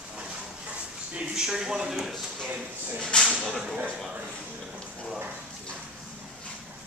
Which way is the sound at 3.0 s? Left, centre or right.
Centre.